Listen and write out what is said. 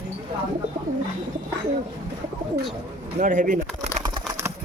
আচ্ছা। নর হেভি।